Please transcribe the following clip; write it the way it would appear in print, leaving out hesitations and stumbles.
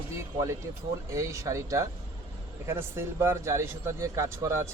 খুবই কোয়ালিটিফুল এই শাড়িটা। এখানে সিলভার জারি সুতা দিয়ে কাজ করা আছে।